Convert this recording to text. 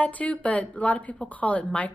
Tattoo, but a lot of people call it